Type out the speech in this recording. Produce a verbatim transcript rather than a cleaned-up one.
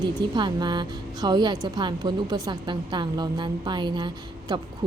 ดีตที่ผ่านมา เขาอยากจะผ่านพ้นอุปสรรคต่างๆ เหล่านั้นไปนะ กับคุณ